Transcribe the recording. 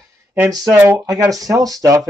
And so I got to sell stuff.